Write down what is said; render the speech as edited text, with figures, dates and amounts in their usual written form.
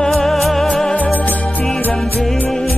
திறந்தே.